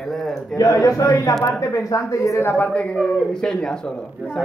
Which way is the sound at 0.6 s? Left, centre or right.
Left.